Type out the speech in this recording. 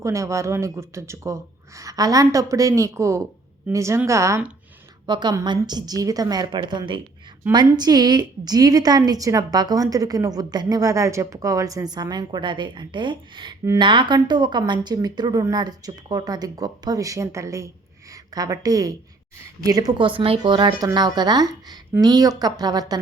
కోరుకునేవారు అని గుర్తుంచుకో. అలాంటప్పుడే నీకు నిజంగా ఒక మంచి జీవితం ఏర్పడుతుంది. మంచి జీవితాన్ని ఇచ్చిన భగవంతుడికి నువ్వు ధన్యవాదాలు చెప్పుకోవాల్సిన సమయం కూడా అదే. అంటే నాకంటూ ఒక మంచి మిత్రుడు ఉన్నాడు చెప్పుకోవటం అది గొప్ప విషయం తల్లి. కాబట్టి గెలుపు కోసమై పోరాడుతున్నావు కదా, నీ యొక్క ప్రవర్తన.